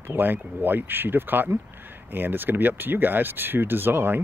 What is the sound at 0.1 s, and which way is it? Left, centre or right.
Speech, right.